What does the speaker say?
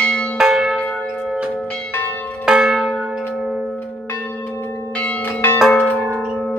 (no speech)